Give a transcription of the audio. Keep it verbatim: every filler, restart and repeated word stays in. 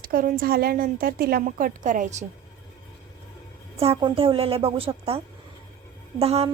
करून झाल्यानंतर तिला मग कट करायची. झाकून ठेवलेलं आहे, बघू शकता. दहा.